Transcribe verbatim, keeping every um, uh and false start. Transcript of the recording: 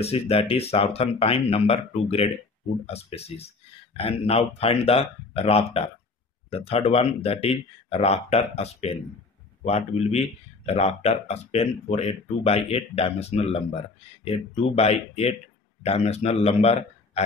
That is southern pine, number two grade wood species. And now find the rafter. The third one, that is rafter span. What will be rafter span for a two by eight dimensional lumber? A two by eight dimensional lumber.